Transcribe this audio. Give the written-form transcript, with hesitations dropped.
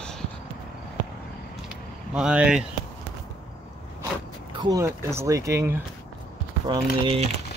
My coolant is leaking from the